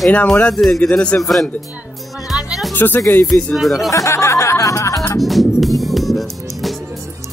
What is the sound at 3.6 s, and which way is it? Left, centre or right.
Speech, centre.